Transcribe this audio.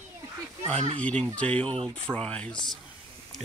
I'm eating day-old fries.